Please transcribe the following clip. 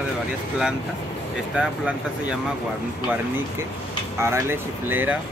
De varias plantas. Esta planta se llama guarnique, Aralia chiflera.